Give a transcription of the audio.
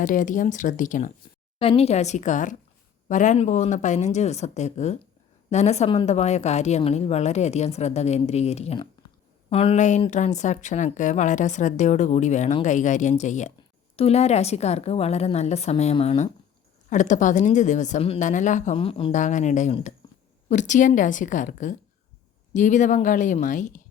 വളരെയധികം ശ്രദ്ധിക്കണം. കന്നി രാശിക്കാർ വരാൻ പോകുന്ന 15 ദിവസത്തേക്ക് ധനസംബന്ധമായ കാര്യങ്ങളിൽ വളരെയധികം ശ്രദ്ധ കേന്ദ്രീകരിക്കണം. ഓൺലൈൻ ട്രാൻസാക്ഷനൊക്കെ വളരെ ശ്രദ്ധയോടുകൂടി വേണം കൈകാര്യം ചെയ്യാൻ. തുലാരാശിക്കാർക്ക് വളരെ നല്ല സമയമാണ്. അടുത്ത 15 ദിവസം ധനലാഭം ഉണ്ടാകാനിടയുണ്ട്. വൃശ്ചികം രാശിക്കാർക്ക് ജീവിത പങ്കാളിയുമായി